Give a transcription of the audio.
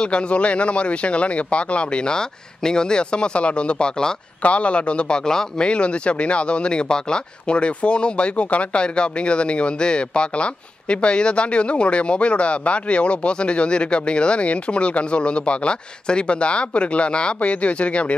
கன்சோலில் என்னென்ன மாதிரி விஷயங்கள்லாம் நீங்கள் பார்க்கலாம் அப்படின்னா, நீங்கள் வந்து எஸ்எம்எஸ் அலர்ட் வந்து பார்க்கலாம், கால் அலர்ட் வந்து பார்க்கலாம், மெயில் வந்துச்சு அப்படின்னா அதை வந்து நீங்கள் பார்க்கலாம், உங்களுடைய ஃபோனும் பைக்கும் கனெக்ட் ஆயிருக்கா அப்படிங்கிறத நீங்கள் வந்து பார்க்கலாம். இப்போ இதை தாண்டி வந்து உங்களுடைய மொபைலோட பேட்டரி எவ்வளோ பர்சன்டேஜ் வந்து இருக்குது அப்படிங்கிறத நீங்கள் இன்ஸ்ட்ருமெண்டல் கன்சோல் வந்து பார்க்கலாம். சரி, இப்போ இந்த ஆப் இருக்குல்ல, நான் ஆப்பை ஏற்றி வச்சிருக்கேன் அப்படின்னா.